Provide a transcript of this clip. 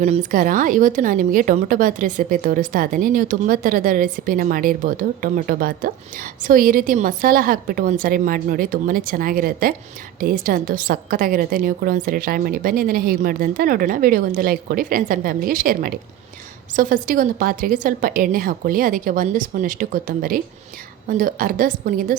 ನಮಸ್ಕಾರ. ಇವತ್ತು ನಾನು ನಿಮಗೆ ಟೊಮೆಟೊ ಬಾತ್ ರೆಸಿಪಿ ತೋರಿಸ್ತಾ ಇದ್ದೀನಿ. ನೀವು ತುಂಬ ಥರದ ರೆಸಿಪಿನ ಮಾಡಿರ್ಬೋದು ಟೊಮೆಟೊ ಬಾತು. ಸೊ ಈ ರೀತಿ ಮಸಾಲ ಹಾಕಿಬಿಟ್ಟು ಒಂದು ಸರಿ ಮಾಡಿ ನೋಡಿ, ತುಂಬಾ ಚೆನ್ನಾಗಿರುತ್ತೆ. ಟೇಸ್ಟ್ ಅಂತೂ ಸಖತ್ತಾಗಿರುತ್ತೆ. ನೀವು ಕೂಡ ಒಂದು ಸರಿ ಟ್ರೈ ಮಾಡಿ. ಬನ್ನಿ, ಇದನ್ನು ಹೇಗೆ ಮಾಡಿದೆ ಅಂತ ನೋಡೋಣ. ವಿಡಿಯೋಗೊಂದು ಲೈಕ್ ಕೊಡಿ, ಫ್ರೆಂಡ್ಸ್ ಆ್ಯಂಡ್ ಫ್ಯಾಮಿಲಿಗೆ ಶೇರ್ ಮಾಡಿ. ಸೊ ಫಸ್ಟಿಗೆ ಒಂದು ಪಾತ್ರೆಗೆ ಸ್ವಲ್ಪ ಎಣ್ಣೆ ಹಾಕ್ಕೊಳ್ಳಿ. ಅದಕ್ಕೆ 1 ಸ್ಪೂನಷ್ಟು ಕೊತ್ತಂಬರಿ, ಒಂದು ಅರ್ಧ ಸ್ಪೂನ್ಗಿಂತ.